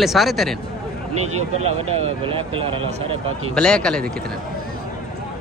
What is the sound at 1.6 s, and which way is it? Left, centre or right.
Speech, centre.